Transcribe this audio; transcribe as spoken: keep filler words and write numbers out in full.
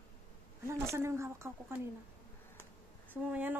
Ala, nasan na yung hawak ko kanina? So, mamaya na.